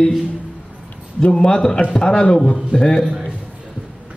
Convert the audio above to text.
जो मात्र 18 लोग होते हैं।